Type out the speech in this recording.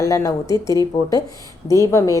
நல்லெண்ணெய் ஊற்றி திரி போட்டு தீபம்.